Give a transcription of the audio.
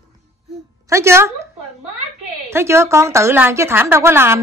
Thấy chưa? Thấy chưa? Con tự làm chứ Thảm đâu có làm.